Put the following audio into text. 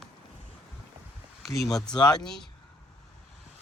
Клімат задній.